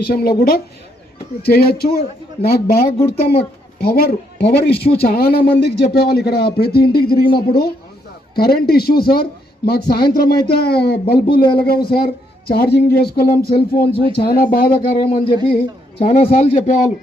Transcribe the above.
విషయంలో కూడా చేయొచ్చు. నాకు బాగా గుర్తమ్మ, పవర్ ఇష్యూ చాలా మందికి చెప్పేవాళ్ళు. ఇక్కడ ప్రతి ఇంటికి తిరిగినప్పుడు current issue sir, మాకు సాయంత్రం అయితే బల్బులు వెలగవు సార్, ఛార్జింగ్ చేసుకోలేం, సెల్ ఫోన్స్ చాలా బాధాకరం అని చెప్పి చాలాసార్లు చెప్పేవాళ్ళు.